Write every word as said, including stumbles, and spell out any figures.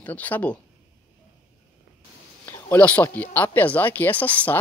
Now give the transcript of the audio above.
Tanto sabor. Olha só aqui, apesar que essa safra